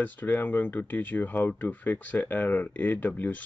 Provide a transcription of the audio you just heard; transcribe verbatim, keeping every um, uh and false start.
Today I'm going to teach you how to fix a error A W.